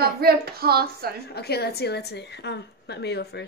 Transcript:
A real person. Okay, let's see. Let me go first.